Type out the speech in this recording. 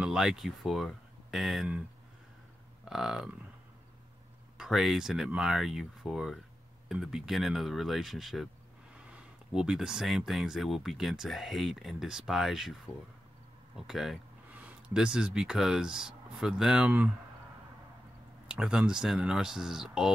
Like you for and praise and admire you for in the beginning of the relationship will be the same things they will begin to hate and despise you for. Okay? This is because for them, I have to understand the narcissist is